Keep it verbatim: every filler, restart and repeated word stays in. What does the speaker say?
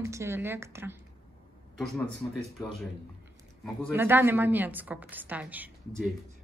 Электро. Тоже надо смотреть в приложении. Могу зайти На данный момент сколько ты ставишь? Девять.